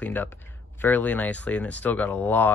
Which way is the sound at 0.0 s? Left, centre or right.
Centre.